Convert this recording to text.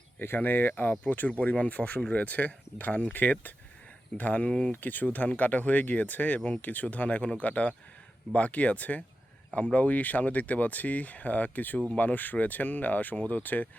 এখানে প্রচুর পরিমাণ ফসল রয়েছে, ধান ক্ষেত, কিছু ধান কাটা হয়ে গিয়েছে এবং কিছু ধান এখনও কাটা বাকি আছে। আমরা ওই সামনে দেখতে পাচ্ছি কিছু মানুষ রয়েছেন, সম্ভবত হচ্ছে।